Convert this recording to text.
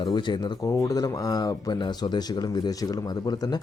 Serve ചെയ്യുന്നത്. കൂടുതലും പിന്നെ സ്വദേശികളും വിദേശികളും അതുപോലെ തന്നെ.